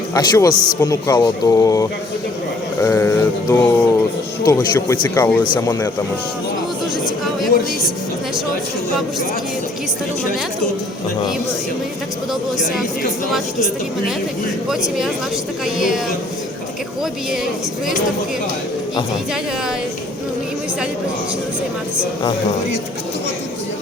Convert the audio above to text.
А що вас спонукало до того, щоб ви цікавилися монетами? Було дуже цікаво, я колись знайшов в бабушки таку стару монету, і мені так сподобалося колекціонувати такі старі монети. Потім я знав, що таке хобі, є якісь виставки, і дядя, ну, і ми з дядю почали займатися.